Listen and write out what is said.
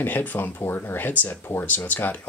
Headphone port or headset port, so it's got